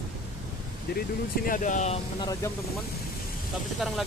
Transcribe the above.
Jadi dulu di sini ada menara jam teman-teman, tapi sekarang lagi.